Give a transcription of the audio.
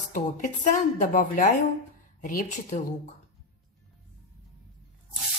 Растопится, добавляю репчатый лук.